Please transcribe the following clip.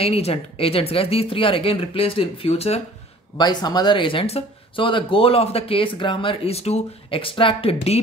Main agents, guys. These three are again replaced in future by some other agents. So the goal of the case grammar is to extract deep